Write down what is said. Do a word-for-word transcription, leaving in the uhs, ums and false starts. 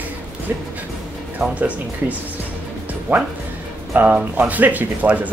Flip. Counters increase to one. Um, on flip, he deploys as